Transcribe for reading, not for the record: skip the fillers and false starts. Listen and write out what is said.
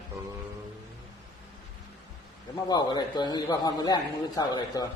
เดี๋ยวมาเว้าก็ได้ตัว เฮ้ย ว่าฮอดมื้อแลงมื้อเช้าก็ได้ตัว